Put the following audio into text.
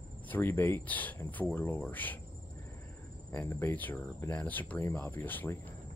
3 baits and 4 lures. And the baits are Banana Supreme, obviously.